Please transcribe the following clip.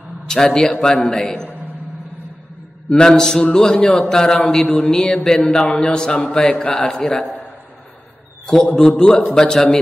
Cadiak pandai. Nan suluahnyo tarang di dunia, bendangnyo sampai ka akhirat. Kok duduak bacamin.